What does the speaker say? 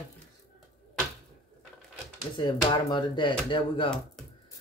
It said bottom of the deck. There we go.